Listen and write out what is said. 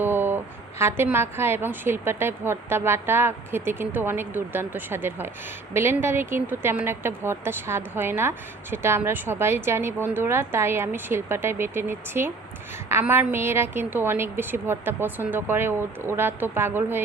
তো হাতে মাখা এবং শিলপাটায় ভর্তা বাটা খেতে কিন্তু অনেক দুর্দান্ত স্বাদের হয়। ব্লেন্ডারে কিন্তু তেমন একটা ভর্তা স্বাদ হয় না, সেটা আমরা সবাই জানি বন্ধুরা। তাই আমি শিলপাটায় বেটে নিচ্ছি। আমার মেয়েরা কিন্তু অনেক বেশি ভর্তা পছন্দ করে, ওরা তো পাগল হয়ে।